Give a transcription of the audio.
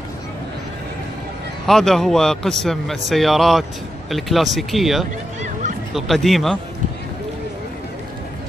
هذا هو قسم السيارات الكلاسيكية القديمة.